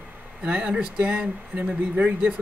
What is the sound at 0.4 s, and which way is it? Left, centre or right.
Speech, right.